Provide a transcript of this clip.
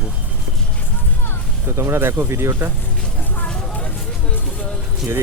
তো তোমরা দেখো ভিডিওটা, যদি।